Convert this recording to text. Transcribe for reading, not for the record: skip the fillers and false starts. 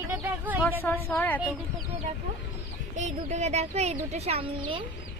সর সর সর, এত এই দুটোকে দেখো, এই দুটোকে দেখো, এই দুটো সামনে।